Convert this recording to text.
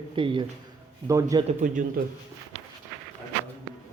একটা ইয়ে দরজাতে পর্যন্ত।